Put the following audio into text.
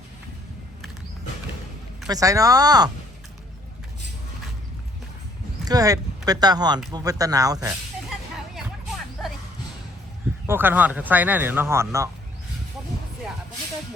ไปใส่เนาะ คือเฮ็ดเป็นตาห่อนบ่เป็นตาหนาวแท้ โอ้คันห่อนก็ใส่แน่เนี่ยเนาะห่อนเนาะ บ่มีเสือบ่มีแต่